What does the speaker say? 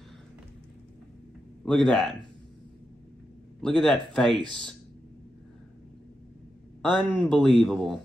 Look at that. Look at that face. Unbelievable.